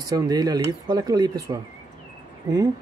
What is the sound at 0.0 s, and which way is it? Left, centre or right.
Speech, centre.